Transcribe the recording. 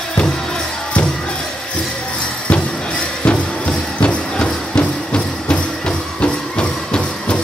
(no speech)